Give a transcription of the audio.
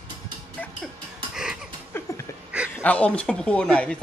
เอาอมชมพูหน่อยพี่